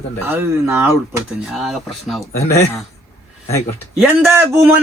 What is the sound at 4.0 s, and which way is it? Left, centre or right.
Speech, centre.